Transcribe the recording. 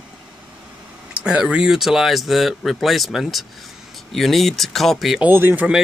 reutilize the replacement, you need to copy all the information.